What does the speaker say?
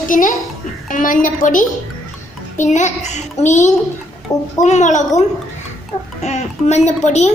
മഞ്ഞപ്പൊടി, പിന്നെ മീൻ, ഉപ്പും മുളകും മഞ്ഞപ്പൊടിയും.